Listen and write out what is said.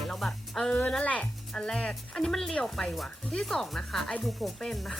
เราแบบ เออ นั่นแหละ อันแรก อันนี้มันเลียวไปว่ะ อันที่สองนะคะไอบูโพรเฟนนะคะ